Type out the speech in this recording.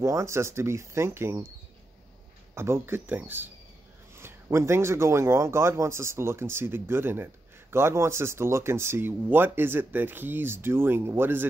Wants us to be thinking about good things. When things are going wrong, God wants us to look and see the good in it. God wants us to look and see what is it that He's doing? What is it